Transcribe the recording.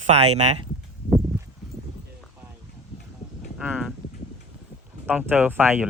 ไฟไหม เจอไฟครับ ต้องเจอไฟอยู่